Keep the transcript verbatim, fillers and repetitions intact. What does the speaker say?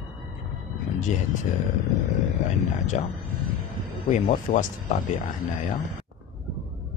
من جهة عين نعجة، ويمر في وسط الطبيعة هنايا.